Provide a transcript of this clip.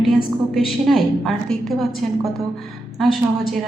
Audience খুব বেশি নাই। আর দেখতে পাচ্ছেন কত সহজে।